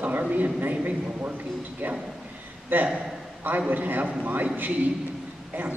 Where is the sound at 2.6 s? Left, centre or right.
Right.